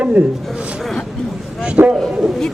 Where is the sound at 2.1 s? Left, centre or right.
Centre.